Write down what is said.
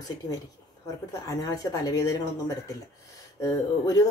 പോസിറ്റീവായിരിക്കും. അവർക്ക് അനാവശ്യ തലവേദനകളൊന്നും വരത്തില്ല. ഒരു.